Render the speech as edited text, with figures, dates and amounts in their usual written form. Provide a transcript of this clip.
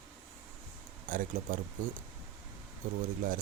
அரை கிலோ பருப்பு, ஒரு கிலோ அரிசி.